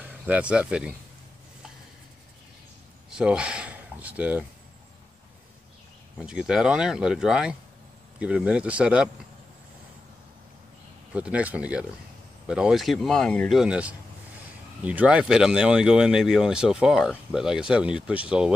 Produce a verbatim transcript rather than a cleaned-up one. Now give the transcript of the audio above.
That's that fitting. So just uh, once you get that on there, let it dry. Give it a minute to set up. Put the next one together. But always keep in mind when you're doing this, you dry fit them, they only go in maybe only so far. But like I said, when you push this all the way